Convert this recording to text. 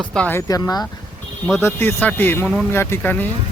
आहेत त्यांना मदतीसाठी म्हणून या ठिकाणी.